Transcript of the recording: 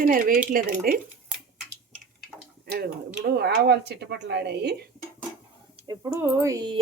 నేను వేయట్లేదండి. ఇప్పుడు ఆవాలు చిట్టపట్లాడాయి. ఇప్పుడు ఈ